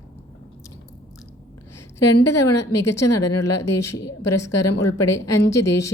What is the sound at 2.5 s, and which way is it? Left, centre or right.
A woman's voice, left.